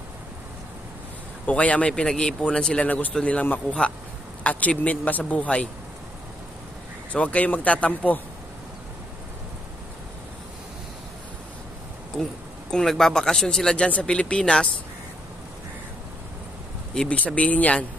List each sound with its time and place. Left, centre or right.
1.4 s speech: centre
7.1 s speech: centre
12.7 s speech: centre
16.9 s speech: centre